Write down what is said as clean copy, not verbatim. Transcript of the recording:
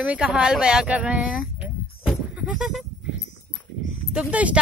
का हाल बयां कर रहे हैं। तुम तो।